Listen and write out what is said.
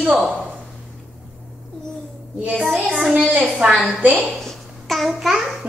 Y este es un elefante. Canca.